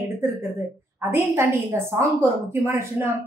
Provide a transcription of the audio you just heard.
எடுத்திருக்கிறது. அதையும் தாண்டி இந்த சாங்க்கு ஒரு முக்கியமான விஷயம்னா,